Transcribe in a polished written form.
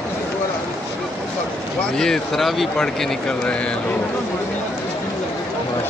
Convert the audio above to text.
ये तरावी पढ़ के निकल रहे हैं लोग।